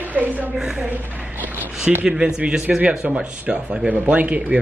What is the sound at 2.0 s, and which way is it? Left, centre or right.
Speech, right.